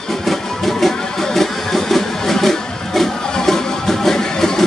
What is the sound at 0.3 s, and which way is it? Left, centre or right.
Music, centre.